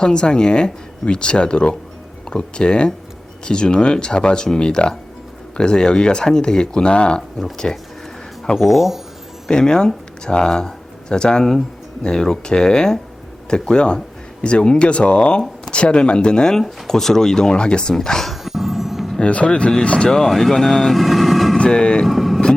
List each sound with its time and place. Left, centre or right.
0.0 s speech: left
8.5 s speech: centre
9.5 s speech: centre
18.3 s music: centre
19.2 s speech: left
20.1 s speech: centre
21.6 s vehicle: left
22.0 s speech: centre